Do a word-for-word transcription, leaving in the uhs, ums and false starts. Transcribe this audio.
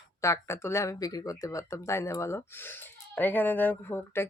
টাকটা তুলে আমি বিক্রি করতে পারতাম, তাই না বলো? আর এখানে দেখো হুকটা।